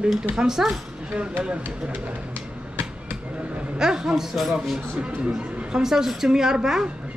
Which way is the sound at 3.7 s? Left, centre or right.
Centre.